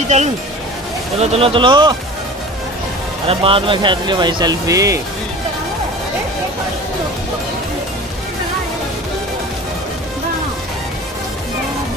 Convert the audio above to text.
चल चलो चलो चलो, अरे बाद में खींच लियो भाई सेल्फी।